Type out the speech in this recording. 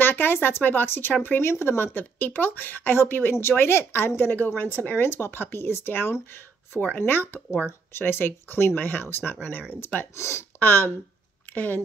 That, guys, that's my BoxyCharm Premium for the month of April. I hope you enjoyed it. I'm going to go run some errands while Puppy is down for a nap, or should I say clean my house, not run errands. But, and